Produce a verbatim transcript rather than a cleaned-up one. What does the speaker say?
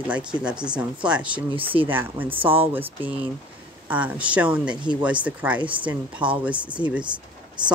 Like he loves his own flesh. And you see that when Saul was being uh, shown that he was the Christ, and Paul was, he was, Saul.